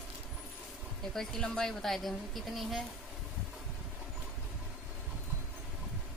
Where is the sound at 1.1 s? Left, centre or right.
Centre.